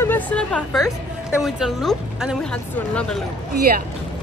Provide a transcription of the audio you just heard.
I messed it up at first, then we did a loop, and then we had to do another loop. Yeah.